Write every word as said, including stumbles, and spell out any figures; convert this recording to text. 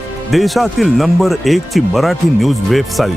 देशातील नंबर एक ची मराठी न्यूज वेबसाईट.